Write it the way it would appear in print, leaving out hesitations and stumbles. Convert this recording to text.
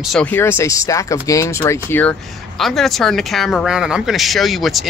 So here is a stack of games right here. I'm going to turn the camera around and I'm going to show you what's